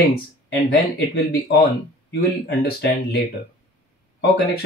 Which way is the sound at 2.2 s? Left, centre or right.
Left.